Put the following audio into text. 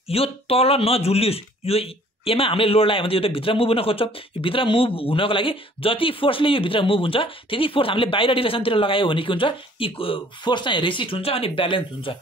यो तल नझुल्लियोस्, यो एमा हामीले लोड लगायो भने यो त भित्र मुभ हुन खोज्छ। यो भित्र मुभ हुनको लागि जति फोर्सले यो भित्र मुभ हुन्छ, त्यति फोर्स हामीले बाहिर डिरेक्सनतिर लगायो भने के हुन्छ? फोर्स चाहिँ रेसिस्ट हुन्छ अनि ब्यालेन्स हुन्छ।